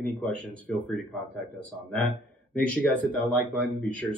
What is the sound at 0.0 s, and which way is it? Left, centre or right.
Speech, centre.